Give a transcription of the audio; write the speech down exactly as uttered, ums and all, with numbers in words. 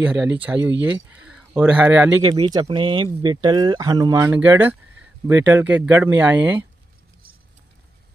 हरियाली छाई हुई है और हरियाली के बीच अपने बीटल हनुमानगढ़ बीटल के गढ़ में आए हैं।